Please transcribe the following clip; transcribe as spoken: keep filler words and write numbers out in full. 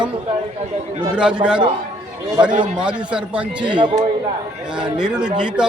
ముదిరాజు గారు మరియు మాజీ సర్పంచి ఆ, నిరుడు గీతా.